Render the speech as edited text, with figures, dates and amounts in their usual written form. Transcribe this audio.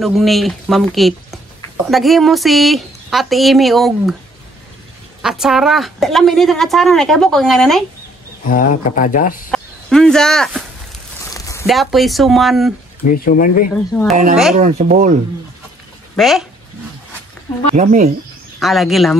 Og ni Ma'am Kate. Naghimo si Ate Amy og atsara. Lami ni ang atsara na kay ko nga nanay. Ah, kapajas. Unja. Dapoy suman. May suman be. Ay, Be? naroon sa bowl. Be? Lami. Alagi lami.